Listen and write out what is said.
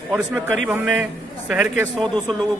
और इसमें करीब हमने शहर के 100-200 लोगों।